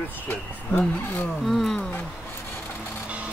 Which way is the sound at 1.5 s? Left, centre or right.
Centre.